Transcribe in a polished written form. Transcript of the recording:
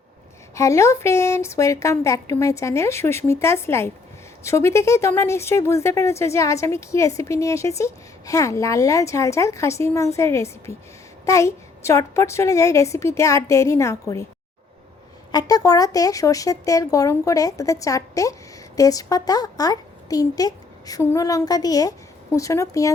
Hello friends, welcome back to my channel Susmita's life. ছবি দেখেই তোমরা নিশ্চয়ই বুঝতে পেরেছো যে আজ আমি কী রেসিপি নিয়ে এসেছি। হ্যাঁ, লাল লাল ঝাল ঝাল খাসির মাংসের রেসিপি। তাই চটপট চলে যাই রেসিপিতে, আর দেরি না করে। একটা কড়াতে সর্ষের তেল গরম করে তাতে 4টে তেজপাতা আর 3টে শুকনো লঙ্কা দিয়ে কুচনো পেঁয়াজ।